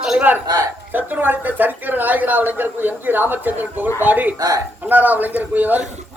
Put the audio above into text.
தலைவர் சத்துணவு அளித்த சரித்திர நாயகராக விளங்கக்கூடிய எம்.ஜி. ராமச்சந்திரன் புகழ்பாடி அண்ணாரா விளங்கக்கூடியவர்.